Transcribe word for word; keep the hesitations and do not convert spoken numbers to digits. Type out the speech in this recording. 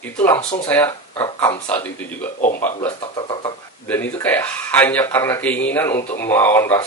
Itu langsung saya rekam saat itu juga. Oh, empat belas, tak tak tak tak. Dan itu kayak hanya karena keinginan untuk melawan rasa.